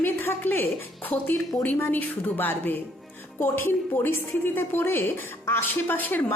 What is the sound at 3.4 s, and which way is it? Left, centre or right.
A woman's voice, left.